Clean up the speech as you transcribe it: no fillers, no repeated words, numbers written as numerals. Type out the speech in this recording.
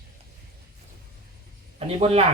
อันนี้บนล่าง